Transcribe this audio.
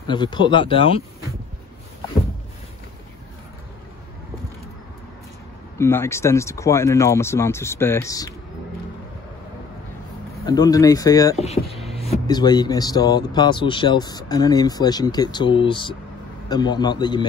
And if we put that down, and that extends to quite an enormous amount of space. And underneath here is where you can store the parcel shelf and any inflation kit tools and whatnot that you may.